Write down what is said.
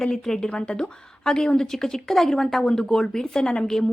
ಅಲ್ಲಿ ಥ್ರೆಡ್ ಇರುವಂಥದ್ದು. ಹಾಗೆ ಒಂದು ಚಿಕ್ಕ ಚಿಕ್ಕದಾಗಿರುವಂತಹ ಒಂದು ಗೋಲ್ಡ್ ಬೀಡ್ಸ್ ಅನ್ನ ನಮಗೆ.